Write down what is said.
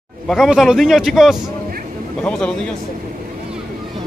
Bajamos a los niños, chicos. Bajamos a los niños.